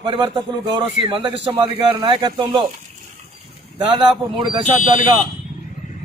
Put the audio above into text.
పరివర్తకులు గౌరవ శ్రీ మందకృష్ణ మాదిగ గారి నాయకత్వంలో దాదాపు 3 దశాబ్దాలుగా.